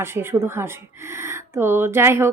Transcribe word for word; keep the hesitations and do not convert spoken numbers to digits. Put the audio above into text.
হাসে, শুধু হাসে। তো যাই হোক।